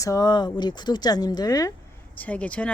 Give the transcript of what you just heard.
우리 구독자님들 저에게 전화.